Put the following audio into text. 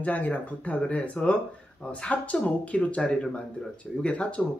공장이랑 부탁을 해서 4.5kg짜리를 만들었죠. 이게 4.5kg.